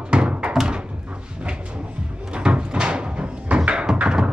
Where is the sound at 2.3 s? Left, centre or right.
Right.